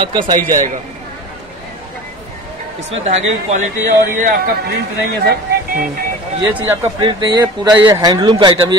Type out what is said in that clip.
का साइज आएगा। इसमें धागे की क्वालिटी है और ये आपका प्रिंट नहीं है सर, ये चीज आपका प्रिंट नहीं है, पूरा ये हैंडलूम का आइटम।